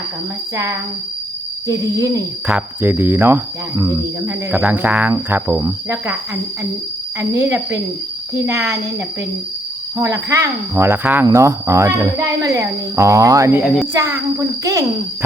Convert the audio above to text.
ก็มาสร้างเจดีย์นี่ ครับเจดีย์เนาะ จ้าเจดีย์ก็มาได้ กำลังสร้างครับผม แล้วก็อันนี้น่ะเป็นที่นานี่น่ะเป็นหอระฆัง หอระฆังเนาะอ๋อ ได้มาแล้วนี่ อ๋ออันนี้ จ้างเพิ่นเก่ง